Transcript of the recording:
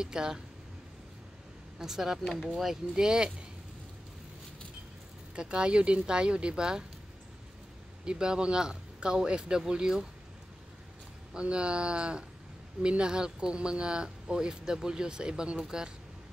Ka, ang sarap ng buhay. Hindi. Kakayo din tayo, di ba? Di ba mga ka-OFW? Mga minahal kong mga OFW sa ibang lugar.